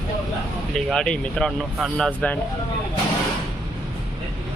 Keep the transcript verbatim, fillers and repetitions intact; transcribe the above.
आपली गाडी मित्रांनो, अन्नाज बँड.